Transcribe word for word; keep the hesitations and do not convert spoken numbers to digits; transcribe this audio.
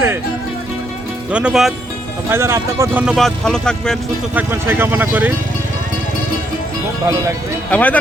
ধন্যবাদ ভাইজান, আপনাকেও ধন্যবাদ। ভালো থাকবেন, সুস্থ থাকবেন, সেই কামনা করি। খুব ভালো লাগছে। ভাইজান।